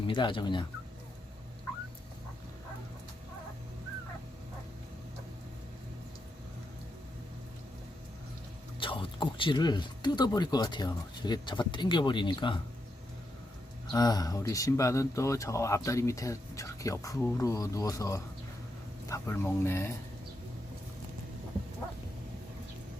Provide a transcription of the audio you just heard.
아주 그냥. 저 꼭지를 뜯어버릴 것 같아요. 저게 잡아 당겨버리니까. 아, 우리 신바는 또 저 앞다리 밑에 저렇게 옆으로 누워서 밥을 먹네.